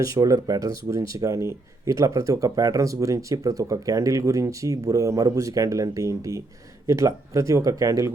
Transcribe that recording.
Shoulder patterns గురించి కానీ, ఇట్లా ప్రతి ఒక్క ప్యాటర్న్స్ గురించి, ప్రతి ఒక్క క్యాండిల్ గురించి, మరుబుజి క్యాండిల్ అంటే ఏంటి, ఇట్లా ప్రతి ఒక్క క్యాండిల్.